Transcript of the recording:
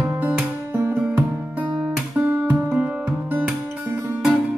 (no speech)